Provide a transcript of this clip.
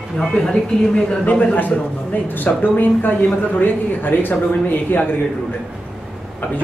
यहाँ पे हर एक के लिए मैं एक अलग डोमेन बनाऊंगा। नहीं, तो सब डोमेन का ये मतलब थोड़ी है कि हर एक सब डोमेन में एक ही एग्रीगेट रूट है। अभी।